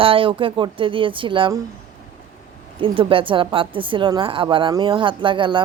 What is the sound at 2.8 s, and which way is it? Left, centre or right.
Speech, right.